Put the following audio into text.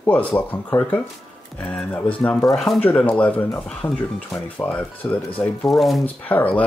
Was Lachlan Croker, and that was number 111 of 125, so that is a bronze parallel.